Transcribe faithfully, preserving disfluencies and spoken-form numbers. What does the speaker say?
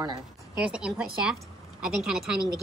Here's the input shaft. I've been kind of timing the